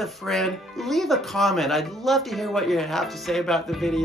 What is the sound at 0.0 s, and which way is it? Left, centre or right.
Speech, centre.